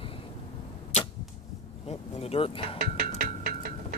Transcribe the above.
Oh, in the dirt.